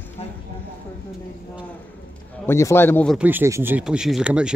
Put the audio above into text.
When you fly them over police stations, the police usually come out.